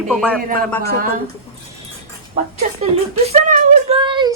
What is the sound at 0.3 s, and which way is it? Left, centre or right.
Speech, right.